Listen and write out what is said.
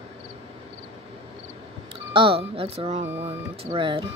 Oh, that's the wrong one. It's red.